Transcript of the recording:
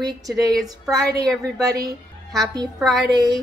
Week. Today is Friday, everybody. Happy Friday.